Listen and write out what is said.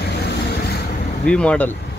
V model.